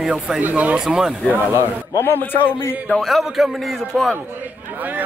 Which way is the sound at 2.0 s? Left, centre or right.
Left.